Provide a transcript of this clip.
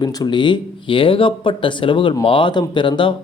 அப்படின்னு சொல்லி ஏகப்பட்ட செலவுகள். மாதம் பிறந்தால்.